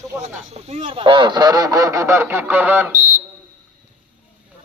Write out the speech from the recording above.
ও sorry, goalkeeper kick করবেন।